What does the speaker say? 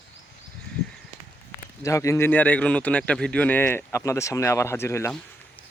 যাই হোক, engineer agro নতুন একটা ভিডিও নিয়ে আপনাদের সামনে আবার হাজির হইলাম।